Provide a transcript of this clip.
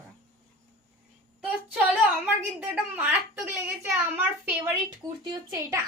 তো চলো, আমার কিন্তু এটা মারাত্মক লেগেছে। আমার ফেভারিট কুর্তি হচ্ছে এটা।